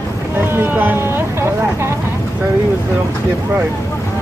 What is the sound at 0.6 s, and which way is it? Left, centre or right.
Speech, right.